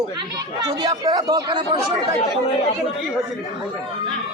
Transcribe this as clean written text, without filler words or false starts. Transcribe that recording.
যদি আপনারা দলকানা প্রশাসন দায়িত্ব কি হয়েছিল একটু বলবেন?